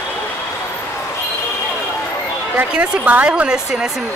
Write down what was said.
E aqui nesse bairro, nesse